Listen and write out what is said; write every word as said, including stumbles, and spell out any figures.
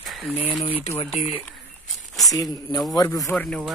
నేను ఇటువంటి scene never before never.